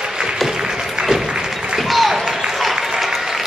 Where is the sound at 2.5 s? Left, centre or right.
Centre.